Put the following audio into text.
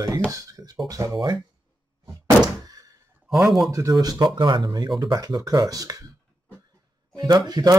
These, get this box out of the way. I want to do a Stop Go Anime of the Battle of Kursk. If you don't